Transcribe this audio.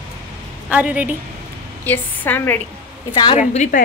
Are you ready? Yes, I am ready. ಇದು ಆರು ಬುಲಿಪಾಯ.